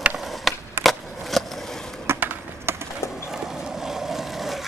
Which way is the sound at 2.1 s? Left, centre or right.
Right.